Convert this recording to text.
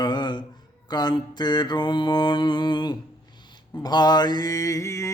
কান্তের মন ভাই।